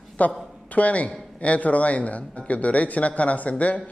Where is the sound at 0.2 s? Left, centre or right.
Left.